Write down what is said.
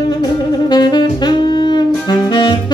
(no speech)